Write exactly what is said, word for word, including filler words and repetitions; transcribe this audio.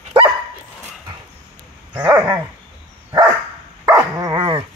(no speech)